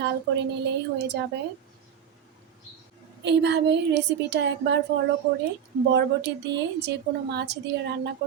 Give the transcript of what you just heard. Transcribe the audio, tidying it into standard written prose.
লাল করে নিলেই হয়ে যাবে। এইভাবে রেসিপিটা একবার ফলো করে বরবটি দিয়ে যে কোনো মাছ দিয়ে রান্না।